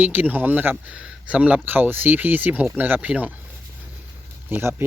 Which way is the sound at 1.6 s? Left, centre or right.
Right.